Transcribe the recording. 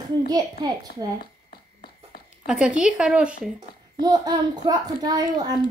Can get pets there. А какие хорошие? No, crocodile and.